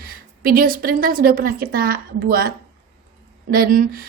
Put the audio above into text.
Video Springtail sudah pernah kita buat dan